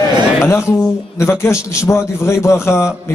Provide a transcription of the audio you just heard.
אנחנו נבקש לשמוע דברי ברכה.